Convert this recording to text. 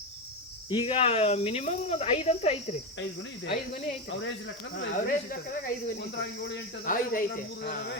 ಈಗ ಮಿನಿಮಮ್ ಒಂದು ಐದಂತೂ ಐತ್ರಿ. 5 ಗುಣಿ ಇದೆ. 5 ಗೊನೆ ಐತ್ರಿ. ಅವರೇಜ್ ಲೆಕ್ಕದಲ್ಲಿ. ಅವರೇಜ್ ಲೆಕ್ಕದಾಗ 5 ಗೊನೆ. ಒಂದ್ರಾಗ 7 8 ಅದಾವೆ, ಐದು ಐತೆ. ಒಂದ್ರಾಗ 3 ಅದಾವೆ.